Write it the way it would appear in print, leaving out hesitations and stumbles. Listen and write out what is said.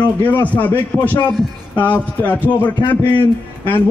Give us a big push up to our campaign and.